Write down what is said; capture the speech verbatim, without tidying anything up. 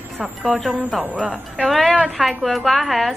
十個鐘到啦。咁咧，因為太攰嘅關係啦。